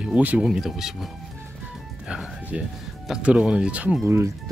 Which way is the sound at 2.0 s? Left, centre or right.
Centre.